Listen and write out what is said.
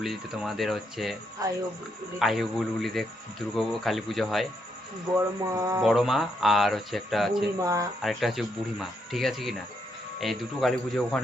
তোমাদের হচ্ছে আয়ু বুলবুলিতে দুর্গা কালী পুজো হয়, বড় মা আর হচ্ছে একটা আছে, আর একটা হচ্ছে বুড়িমা, ঠিক আছে কি না? এই দুটো কালী পুজো ওখানে।